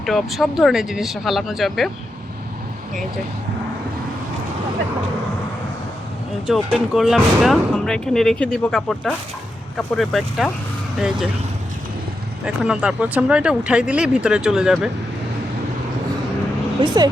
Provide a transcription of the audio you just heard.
Top সব ধরনের জিনিস হালানো যাবে। এই যে ওপেন করলাম এটা, আমরা এখানে রেখে দিব কাপড়টা, কাপড়ের ব্যাগটা। এই যে এখন তারপর হচ্ছে আমরা এটা উঠাই দিলেই ভিতরে চলে যাবে, বুঝছে?